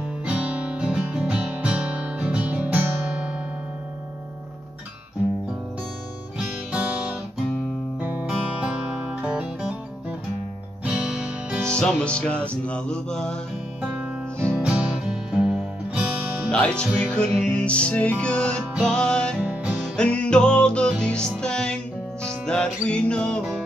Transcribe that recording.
Summer skies and lullabies, nights we couldn't say goodbye, and all of these things that we know.